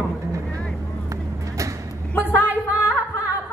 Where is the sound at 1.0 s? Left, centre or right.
Right.